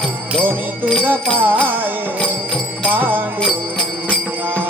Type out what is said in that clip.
दोन्ही तुझ पाये पांडुरंगा.